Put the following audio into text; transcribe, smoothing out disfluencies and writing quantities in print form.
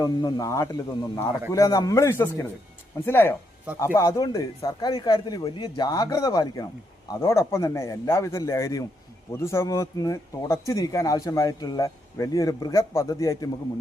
ഒന്നും നാട്ടിലിതൊന്നും നടക്കൂല നമ്മൾ വിശ്വസിക്കരുത്. മനസ്സിലായോ? അപ്പൊ അതുകൊണ്ട് സർക്കാർ ഈ കാര്യത്തിൽ വലിയ ജാഗ്രത പാലിക്കണം. അതോടൊപ്പം തന്നെ എല്ലാവിധ ലഹരിയും പൊതുസമൂഹത്തിൽ നിന്ന് തുടച്ചു നീക്കാൻ ആവശ്യമായിട്ടുള്ള വലിയൊരു ബൃഹത് പദ്ധതിയായിട്ട് നമുക്ക്.